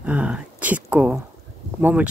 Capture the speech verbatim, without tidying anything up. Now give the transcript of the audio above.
어, 짖고 몸을.